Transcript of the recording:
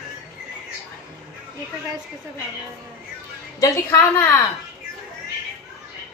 देखो गाइस कैसे भाग रहा है। जल्दी खाओ ना।